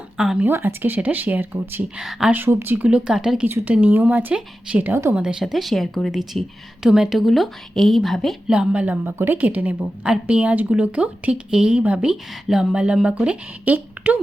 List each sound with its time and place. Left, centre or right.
0.4 s speech: right
2.0 s speech: centre
2.3 s speech: right
2.7 s speech: right
3.1 s speech: centre
3.4 s speech: right; by 8.4 s centre
8.4 s speech: centre
9.0 s speech: right
12.5 s a woman's voice: centre; by 14.2 s right